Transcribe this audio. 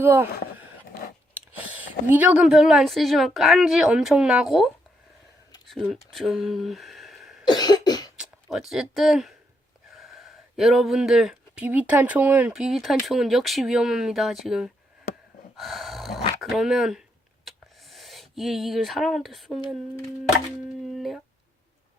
이거 위력은 별로 안 쓰지만 깐지 엄청나고 지금 좀 어쨌든 여러분들 비비탄 총은 역시 위험합니다. 지금 그러면 이걸 사람한테 쏘면.